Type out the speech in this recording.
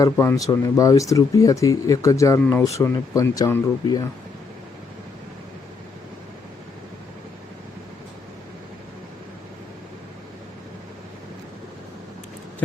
522 રૂપિયાથી 1955 રૂપિયા.